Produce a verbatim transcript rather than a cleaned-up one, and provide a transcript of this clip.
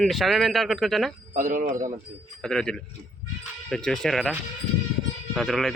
సమయం ఎంత వరకు పెట్టుకోవచ్చా? పది రోజులు పడతాను. పది రోజులు. మీరు చూసినారు కదా, పది రోజులు అయితే.